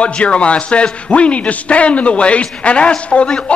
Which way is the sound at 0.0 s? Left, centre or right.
Left.